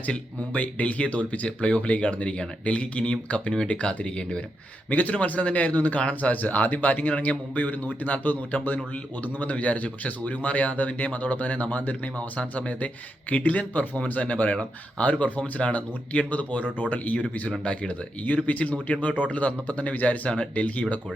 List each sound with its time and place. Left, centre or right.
0.5 s speech: left
4.9 s speech: left
17.6 s speech: left